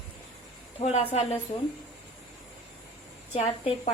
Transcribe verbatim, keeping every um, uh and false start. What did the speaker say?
थोडासा लसूण, चार ते पाच.